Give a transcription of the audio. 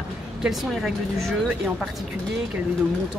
Quelles sont les règles du jeu et en particulier quel est le montant?